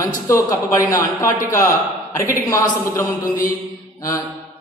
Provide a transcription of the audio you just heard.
మంచుతో కప్పబడిన Antarctica Arctic మహాసముద్రం ఉంటుంది.